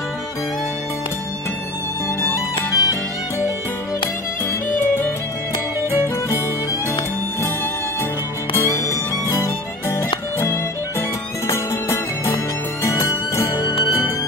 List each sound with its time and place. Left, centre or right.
2.3 s music: left
4.6 s music: left
8.5 s music: left